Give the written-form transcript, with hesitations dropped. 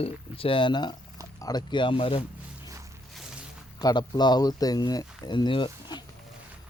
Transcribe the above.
ചേന, അടയ്ക്കാമരം, കടപ്ലാവ്, തെങ്ങ് എന്നിവ.